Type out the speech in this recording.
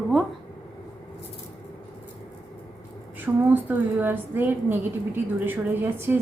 সমস্ত ভিউয়ার্সদের নেগেটিভিটি দূরে সরে যাচ্ছে।